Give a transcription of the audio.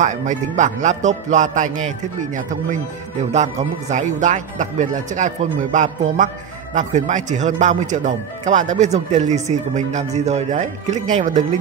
Máy tính bảng, laptop, loa tai nghe, thiết bị nhà thông minh đều đang có mức giá ưu đãi, đặc biệt là chiếc iPhone 13 Pro Max đang khuyến mãi chỉ hơn 30 triệu đồng. Các bạn đã biết dùng tiền lì xì của mình làm gì rồi đấy. Click ngay vào đường link.